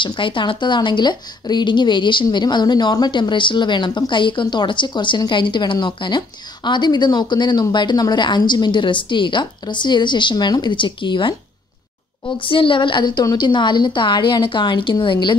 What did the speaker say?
കൈ തണുത്തതാണെങ്കിൽ reading variation വരും. അതുകൊണ്ട് നോർമൽ ടെമ്പറേച്ചറിൽ വേണം. അപ്പം കൈയൊക്കെ ഒന്ന് തുടച്ച് കുറച്ച് നേരം കഴിഞ്ഞിട്ട് വേണം നോക്കാൻ. ആദ്യം ഇത് നോക്കുന്നതിന് മുമ്പായിട്ട് നമ്മളൊരു 5 മിനിറ്റ് റെസ്റ്റ് ചെയ്യുക. റെസ്റ്റ് ചെയ്ത ശേഷം വേണം ഇത് ചെക്ക് ചെയ്യുവാൻ. ഓക്സിജൻ ലെവൽ അതിൽ 94-ന് താഴെയാണ് കാണിക്കുന്നതെങ്കിൽ